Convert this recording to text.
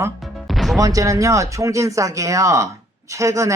두 번째는요, 총진싹이에요. 최근에.